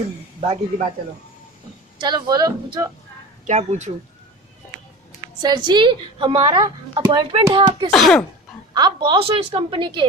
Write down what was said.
बाकी की बात चलो। चलो बोलो, पूछो। क्या पूछूं? सर जी हमारा अपॉइंटमेंट है आपके साथ, आप बॉस हो इस कंपनी के।